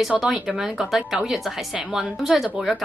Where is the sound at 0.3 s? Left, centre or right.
Centre.